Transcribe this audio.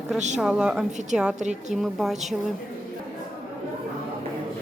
Прикрашала амфітеатр, який ми бачили.